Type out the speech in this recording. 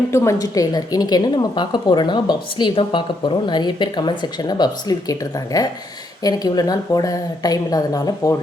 To Manju Tailor. இன்றைக்கி என்ன நம்ம பார்க்க போகிறோன்னா பப் ஸ்லீவ் தான் பார்க்க போகிறோம். நிறைய பேர் கமெண்ட் செக்ஷனில் பப் ஸ்லீவ் கேட்டிருந்தாங்க. எனக்கு இவ்வளோ நாள் போட டைம் இல்லாதனால போடல.